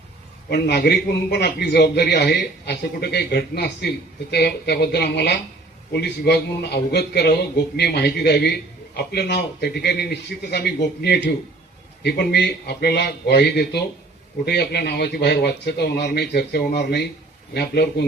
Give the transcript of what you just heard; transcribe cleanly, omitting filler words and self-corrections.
पण नागरिक म्हणून पण आपली जबाबदारी आहे. असं कुठे काही घटना असतील तर त्याबद्दल आम्हाला पोलीस विभाग म्हणून अवगत करावं, गोपनीय माहिती द्यावी. आपलं नाव त्या ठिकाणी निश्चितच आम्ही गोपनीय ठेवू, हे पण मी आपल्याला ग्वाही देतो. कुठेही आपल्या नावाची बाहेर वाच्यता होणार नाही, चर्चा होणार नाही आणि आपल्यावर कोण.